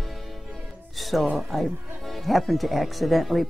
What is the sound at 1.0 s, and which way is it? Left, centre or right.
Speech, centre.